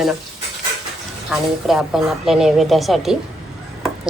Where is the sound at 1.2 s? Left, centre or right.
Centre.